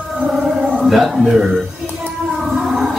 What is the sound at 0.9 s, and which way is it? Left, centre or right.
Speech, centre.